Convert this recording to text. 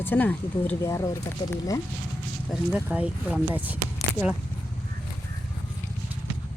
இது ஒரு வேறு ஒரு கத்தரியில் பாருங்க, காய் வந்தாச்சு. இவ்வளோ.